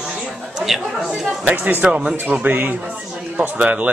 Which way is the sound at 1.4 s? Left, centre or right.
Right.